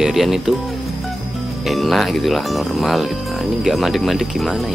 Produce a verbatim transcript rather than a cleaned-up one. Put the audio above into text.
Harian itu enak gitulah, normal gitu. Nah, ini nggak mandek-mandek gimana?